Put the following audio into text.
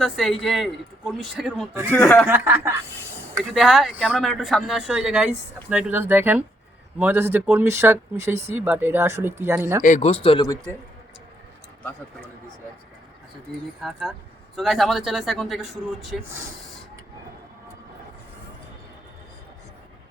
আছে এই যে একটু কলমি শাকের মতন। একটু দেখা, ক্যামেরাম্যান একটু সামনে আসো। এই যে গাইস, আপনারা একটু জাস্ট দেখেন, মনে হচ্ছে যে কলমি শাক মিশাইছি, বাট এটা আসলে কি জানি না। এই গোস্ত হইলো কইতে বাসাতে মনে দিছে। আচ্ছা, দিয়ে দিয়ে খা খা। সো গাইস, আমাদের চ্যালেঞ্জ এখন থেকে শুরু হচ্ছে।